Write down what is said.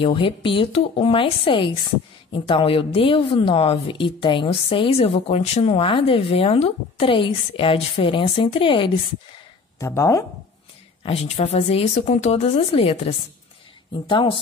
Eu repito o mais 6. Então, eu devo 9 e tenho 6, eu vou continuar devendo 3. É a diferença entre eles, tá bom? A gente vai fazer isso com todas as letras. Então,